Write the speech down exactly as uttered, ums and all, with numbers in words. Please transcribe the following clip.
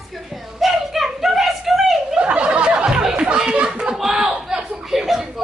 Welcome to Baskerville! For a while, that's okay with you.